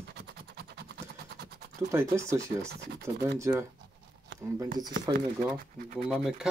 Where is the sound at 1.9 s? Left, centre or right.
Centre.